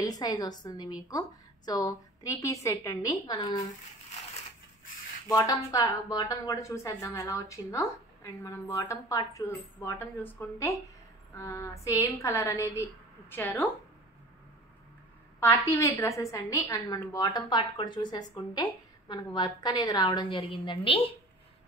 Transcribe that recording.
L size వస్తుంది మీకు. So 3 piece set అండి. మనం బాటమ్ కూడా చూసేద్దాం ఎలా వచ్చిందో. అండ్ మనం బాటమ్ చూసుకుంటే సేమ్ కలర్ అనేది ఇచ్చారు. Party wear dresses అండి. అండ్ మనం బాటమ్ పార్ట్ కూడా చూసేసుకుంటే మనకు వర్క్ అనేది రావడం జరిగిందండి.